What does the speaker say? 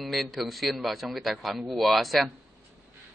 Nên thường xuyên vào trong cái tài khoản Google AdSense.